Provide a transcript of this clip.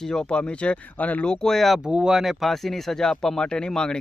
જવા પામી છે અને લોકોએ આ ભુવાને ફાંસીની સજા આપવા માટેની માંગણી.